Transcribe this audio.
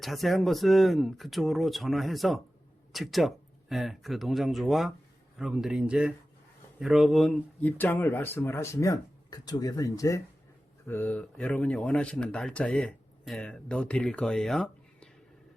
자세한 것은 그쪽으로 전화해서 직접 그 농장주와 여러분들이 이제 여러분 입장을 말씀을 하시면 그쪽에서 이제 그 여러분이 원하시는 날짜에 넣어 드릴 거예요.